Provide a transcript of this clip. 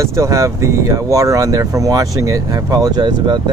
I still have the water on there from washing it. I apologize about that.